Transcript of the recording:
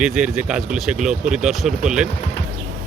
ব্রিজের যে কাজগুলো সেগুলো পরিদর্শন করলেন।